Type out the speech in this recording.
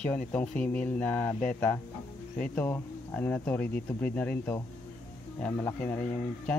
Itong female na betta. So ito, ano na to, ready to breed na rin to. Ayan, malaki na rin yung chance.